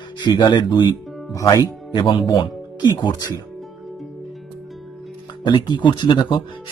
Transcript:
সিগালের দুই ভাই এবং বোন কি করছিল? তাহলে কি করছিল দেখো।